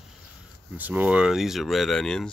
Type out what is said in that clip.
And some more, these are red onions.